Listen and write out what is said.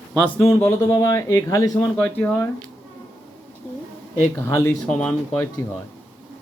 মাসনুন, বলো তো বাবা, এক হালি সমান কয়টি হয়? এক হালি সমান কয়টি হয়?